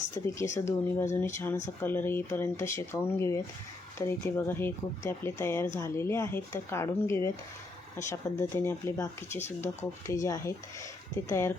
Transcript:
मस्तपैकी असं दोन्ही बाजूने छान असा कलर येईपर्यंत शेकवून घेऊयात. तर इथे बघा, हे कोफ्ते आपले तयार झालेले आहेत, तर काढून घेऊयात. अशा पद्धतीने आपले बाकीचे सुद्धा कोफ्ते जे आहेत ते तयार.